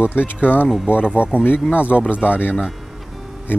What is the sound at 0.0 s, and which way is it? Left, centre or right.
Speech, left.